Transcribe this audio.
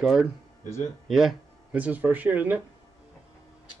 Guard. Is it? Yeah. This is his first year, isn't it?